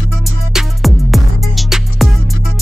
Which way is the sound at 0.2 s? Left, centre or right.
Centre.